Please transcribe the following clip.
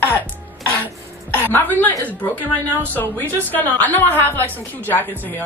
My ring light is broken right now, so we just gonna, I know I have like some cute jackets in here.